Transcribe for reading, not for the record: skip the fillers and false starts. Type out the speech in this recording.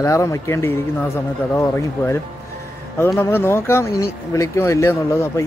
Alarm വയ്ക്കേണ്ടിയിരിക്കുന്നു ആ സമയത്ത്, അഥവാ ഉറങ്ങിപ്പോയാലും. അതുകൊണ്ട് നമുക്ക് നോക്കാം ഇനി വിളിക്കുമോ ഇല്ലേ എന്നുള്ളത്. അപ്പോൾ.